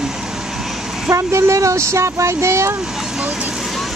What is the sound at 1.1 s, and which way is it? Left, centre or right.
Speech, right.